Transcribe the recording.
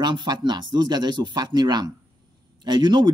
Ram fatteners, those guys that used to fatten ram. You know, we